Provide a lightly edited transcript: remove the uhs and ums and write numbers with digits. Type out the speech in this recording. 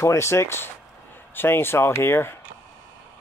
26 chainsaw here.